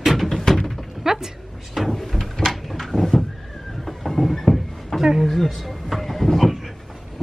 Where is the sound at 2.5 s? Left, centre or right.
Centre.